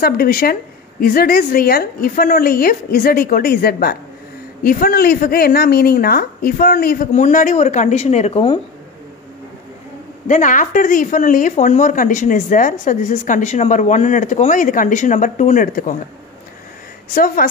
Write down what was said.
Subdivision, Z is real if and only if Z equal to Z bar. If and only இஃப்க்கு என்ன மீனிங்னா, if and only இஃப்க்கு முன்னாடி ஒரு condition இருக்கும். Then after the if and only if one more condition is there. So this is condition number 1 னு எடுத்துக்கோங்க, இது condition number 2 னு எடுத்துக்கோங்க. So first